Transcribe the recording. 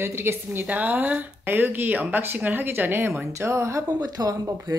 보여드리겠습니다. 다육이 언박싱을 하기 전에 먼저 화분부터 한번 보여드리겠습니다.